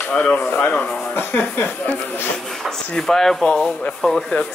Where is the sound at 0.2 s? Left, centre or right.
Left.